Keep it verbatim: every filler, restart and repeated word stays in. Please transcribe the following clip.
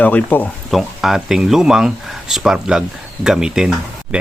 Okay po itong ating lumang spark plug gamitin.